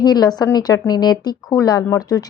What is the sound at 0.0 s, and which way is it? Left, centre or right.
A woman's voice, centre.